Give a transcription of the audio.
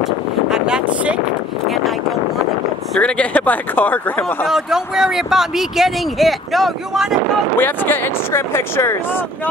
I'm not sick, and I don't want to get sick. You're going to get hit by a car, Grandma. Oh, no, don't worry about me getting hit. No, you want to go? We have to get Instagram pictures. No, no.